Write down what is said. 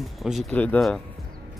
Уже kiradi.